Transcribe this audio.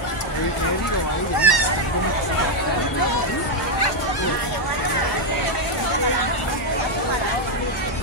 你企喺呢個位影埋。